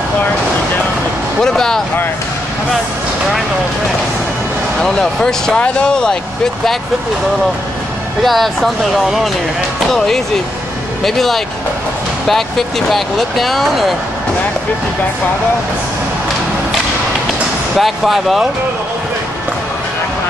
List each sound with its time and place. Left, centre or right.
1.4 s speech: centre
4.7 s speech: centre
8.2 s speech: centre
17.7 s speech: centre